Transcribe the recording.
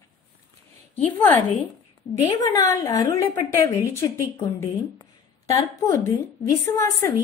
இவ்வாறு தேவனால் அருளப்பட்ட வெளிச்சத்தை கொண்டு தற்போது விசுவாச